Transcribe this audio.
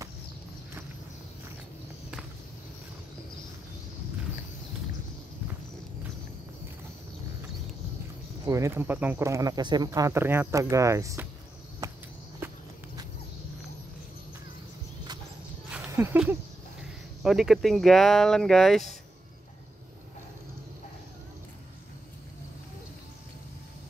Oh, ini tempat nongkrong anak SMA ternyata, guys. Oh, di ketinggalan, guys.